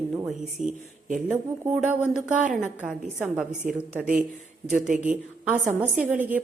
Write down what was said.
ವಹಿಸಿ. ಎಲ್ಲವೂ ಕೂಡ ಒಂದು ಕಾರಣಕ್ಕಾಗಿ ಸಂಭವಿಸಿರುತ್ತದೆ. ಜೊತೆಗೆ ಆ ಸಮಸ್ಯೆಗಳಿಗೆ.